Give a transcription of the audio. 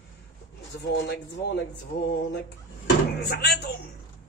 Dzwonek, dzwonek, dzwonek. Zaletą!